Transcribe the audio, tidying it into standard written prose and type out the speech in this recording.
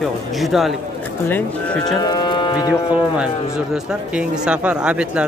Yo'q, judalik qilinch, shuning uchun video qila olmaymiz. Uzr do'stlar, keyingi safar obedlar.